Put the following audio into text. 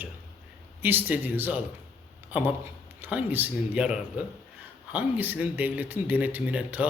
İstediğinizi alın. Ama hangisinin yararlı, hangisinin devletin denetimine